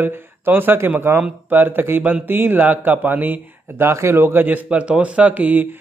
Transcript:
तौंसा के मकाम पर तकरीबन 3 लाख का पानी दाखिल होगा, जिस पर तौंसा की